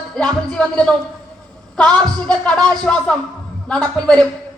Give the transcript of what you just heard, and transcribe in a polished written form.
രാഹുൽജി വന്നിരുന്നു. കാർഷിക കടാശ്വാസം നടപ്പിൽ വരും.